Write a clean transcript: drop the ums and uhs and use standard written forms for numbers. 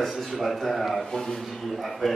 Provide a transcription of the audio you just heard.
Passé ce matin à Kondengui appelle.